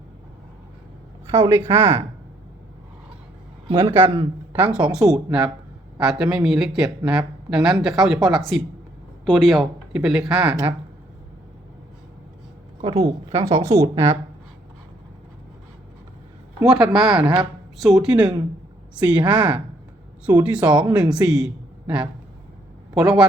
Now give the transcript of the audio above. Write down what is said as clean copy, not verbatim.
เข้าเลข 5 เหมือนกันทั้ง 2 สูตรนะครับ อาจจะไม่มีเลข 7 นะครับ ดังนั้นจะเข้าเฉพาะหลัก 10 ตัวเดียวที่เป็นเลข 5 นะครับ ก็ถูกทั้ง 2 สูตรนะครับ งวดถัดมานะครับ สูตรที่ 1 4 5 สูตรที่ 2 1 4 นะครับ ผลรางวัล